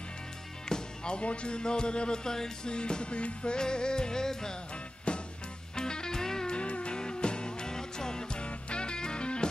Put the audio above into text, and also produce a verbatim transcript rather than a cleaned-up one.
I want you to know that everything seems to be fair now. I talk about.